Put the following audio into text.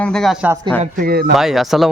থেকে আসছে আজকে ঘাট থেকে। ভাই আসসালামু।